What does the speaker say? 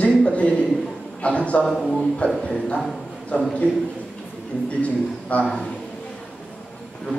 Jing Pathen in alhacha pu phattheina chamkim in pe jing tahen.